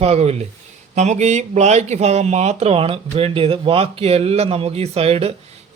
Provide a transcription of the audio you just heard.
ഭാഗമില്ലേ, നമുക്ക് ഈ ബ്ലാക്ക് ഭാഗം മാത്രമാണ് വേണ്ടിയത്. ബാക്കിയെല്ലാം നമുക്ക് ഈ സൈഡ്.